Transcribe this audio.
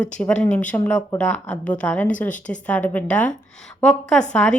చివరి నిమిషంలో కూడా అద్భుతాలను సృష్టిస్తాడు బిడ్డ. ఒక్కసారి.